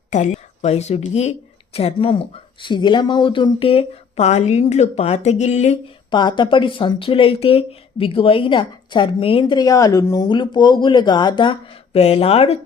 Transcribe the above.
తల్లి వయసుడిగి చర్మము శిథిలమవుతుంటే, పాలిండ్లు పాతగిల్లి పాతపడి సంచులైతే, బిగువైన చర్మేంద్రియాలు నూలు పోగులుగాదా వేలాడు.